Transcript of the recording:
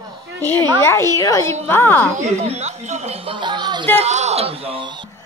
야, 이러지 마.